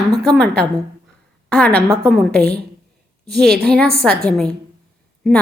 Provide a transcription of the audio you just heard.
నమ్మకం అంటాము. ఆ నమ్మకం ఉంటే ఏదైనా సాధ్యమే.